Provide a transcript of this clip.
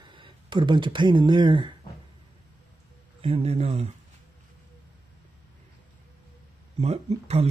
Put a bunch of paint in there, and then probably.